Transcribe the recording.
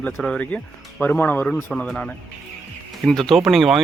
லட்ச ரூபா வரைக்கும் வருமானம் வரும்னு சொன்னது நான். இந்த தோப்பு நீங்கள் வாங்கி.